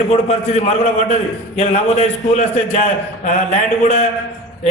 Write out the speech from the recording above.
ఇప్పుడు పరిస్థితి మరుగున పడ్డది. ఇలా నవోదయ స్కూల్ వస్తే ల్యాండ్ కూడా.